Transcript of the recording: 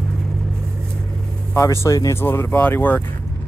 Obviously it needs a little bit of body work.